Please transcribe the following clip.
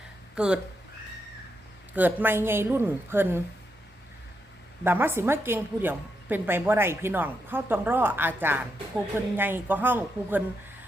เกิดใหม่ไงรุ่นเพิ่น แบบมาสิมาเก่งผู้เดียวเป็นไปบ่ได้พี่น้องเฮาต้องรออาจารย์ผู้เพิ่นใหญ่ก็เฮาผู้เพิ่น